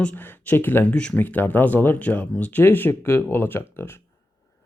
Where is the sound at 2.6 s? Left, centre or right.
Left.